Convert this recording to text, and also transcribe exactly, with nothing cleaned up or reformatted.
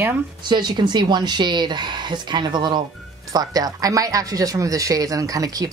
So as you can see, one shade is kind of a little fucked up. I might actually just remove the shades and kind of keep